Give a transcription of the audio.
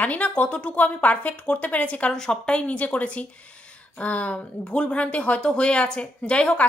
জানি না কতটুকু আমি পারফেক্ট করতে পেরেছি, কারণ সবটাই নিজে করেছি, ভুল ভ্রান্তি হয়তো হয়ে আছে। যাই হোক।